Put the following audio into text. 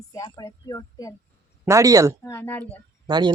છે આપણે પ્યોર તેલ. નારિયેલ. હા, નારિયેળ. નારિયેલ.